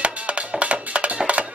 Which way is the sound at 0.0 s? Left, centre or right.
Right.